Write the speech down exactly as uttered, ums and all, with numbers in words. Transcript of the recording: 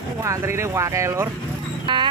Antrine akeh, Lur.